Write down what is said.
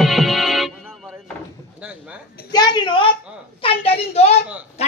தேடினோர் கண்டறிந்தோர்.